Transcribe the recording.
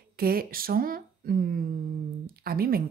Que son, a mí me